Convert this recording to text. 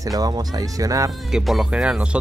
Se lo vamos a adicionar, que por lo general nosotros